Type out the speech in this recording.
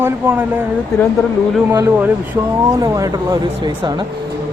പോണല്ലേ, ഇത് തിരുവനന്തപുരം ലുലു മാൾ പോലെ വിശാലമായിട്ടുള്ള ഒരു സ്പേസാണ്.